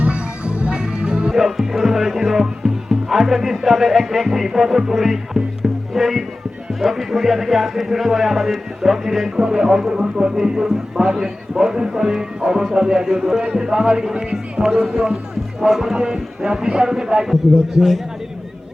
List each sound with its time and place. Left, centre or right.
0.0 s music: right
1.4 s speech: centre
17.7 s speech: centre